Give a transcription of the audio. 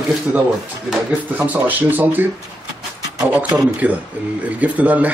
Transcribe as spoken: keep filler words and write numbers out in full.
الجفت دوت يبقى جفت خمسة وعشرين سنتي أو أكتر من كده. الجفت ده اللي.